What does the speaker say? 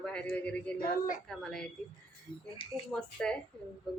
बाहेर वगैरे गेल्यावर पण कामाला येतील. हे खूप मस्त आहे. बघू.